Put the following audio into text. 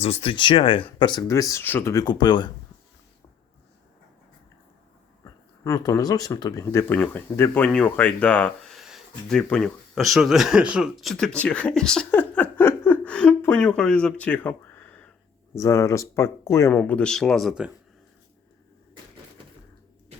Зустрічає. Персик, дивись, що тобі купили. Ну, то не зовсім тобі. Йди понюхай. Йди понюхай, да. Йди понюхай. А що ти пчихаєш? Понюхав і запчихав. Зараз розпакуємо, будеш лазити.